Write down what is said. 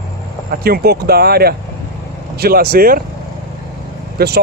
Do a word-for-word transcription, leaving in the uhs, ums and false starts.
Aqui um pouco da área de lazer. O pessoal